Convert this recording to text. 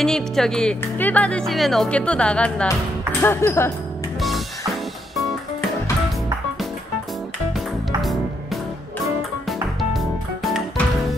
괜히 저기 필 받으시면 어깨 또 나간다.